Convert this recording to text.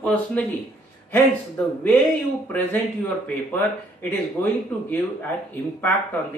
Personally. Hence, the way you present your paper, it is going to give an impact on the